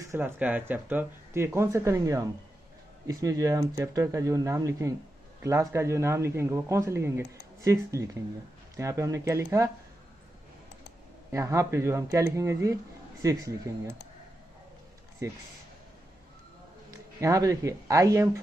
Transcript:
Class का है chapter, तो ये कौन सा करेंगे हम, इसमें जो है हम चैप्टर का जो नाम लिखेंगे, क्लास का जो नाम लिखेंगे वो कौन सा लिखेंगे, 6 लिखेंगे। तो यहाँ पे हमने क्या लिखा, यहाँ पे जो हम क्या लिखेंगे जी, 6 लिखेंगे, 6। यहाँ पे देखिए I am.